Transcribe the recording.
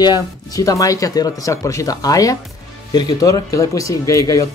Šitą maikę tai yra tiesiog parašyta AJ ir kitur, kitoj pusėj GGJ.